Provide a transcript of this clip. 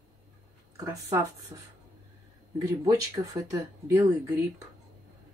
красавцев грибочков. Это белый гриб.